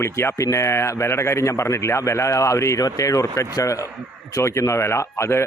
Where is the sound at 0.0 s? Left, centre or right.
Left.